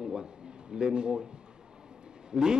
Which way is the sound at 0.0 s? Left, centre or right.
Right.